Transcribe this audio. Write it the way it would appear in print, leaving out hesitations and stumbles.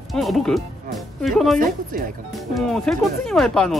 うん、僕？行かないよ。整骨院は行かんか。もう整骨院はやっぱ。